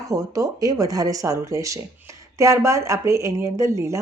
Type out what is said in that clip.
તો એ વધારે સારું રહેશે. ત્યારબાદ આપણે એની અંદર લીલા